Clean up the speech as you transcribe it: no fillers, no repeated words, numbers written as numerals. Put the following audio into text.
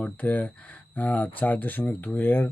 মধ্যে 4.2-এর।